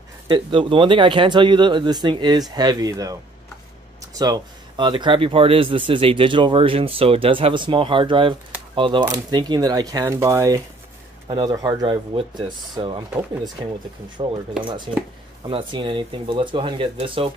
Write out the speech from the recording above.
The one thing I can tell you though, this thing is heavy though. So the crappy part is this is a digital version, so it does have a small hard drive. Although I'm thinking that I can buy another hard drive with this. So I'm hoping this came with a controller because I'm not seeing anything. But let's go ahead and get this open.